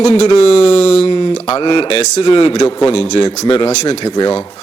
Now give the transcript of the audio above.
분들은 RS를 무조건 이제 구매를 하시면 되고요.